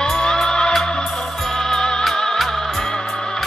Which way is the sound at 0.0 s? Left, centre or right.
Centre.